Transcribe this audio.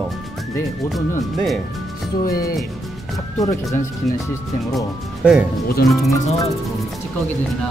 네, 오존은 수조의 습도를 개선시키는 시스템으로 오존을 통해서 조금 찌꺼기들이나.